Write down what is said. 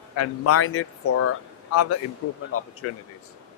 and mine it for other improvement opportunities.